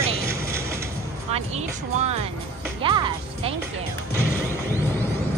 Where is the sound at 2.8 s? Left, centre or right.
Centre.